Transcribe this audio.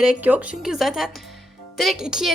Gerek yok. Çünkü zaten direkt iki